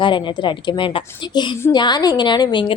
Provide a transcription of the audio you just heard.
എന്നെ അടുത്തിട്ട് അടിക്കും, വേണ്ട. ഞാൻ എങ്ങനെയാണ് മീൻകറി.